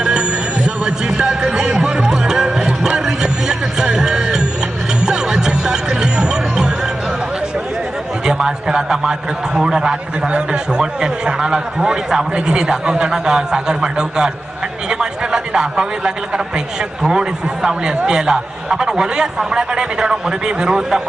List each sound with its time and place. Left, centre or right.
0.7 s music: centre
8.3 s a man's voice: centre
14.9 s a sound: centre
17.0 s a man's voice: centre